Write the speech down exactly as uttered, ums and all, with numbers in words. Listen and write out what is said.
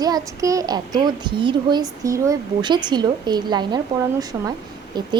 আজকে এত ধীর হয়ে স্থির হয়ে বসেছিল এই লাইনার পরানোর সময়, এতেই।